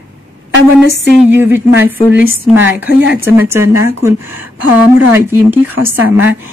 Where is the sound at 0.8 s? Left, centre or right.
Left.